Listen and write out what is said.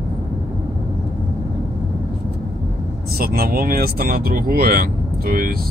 С одного места на другое. То есть